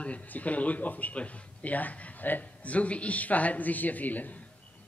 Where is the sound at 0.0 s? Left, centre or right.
Left.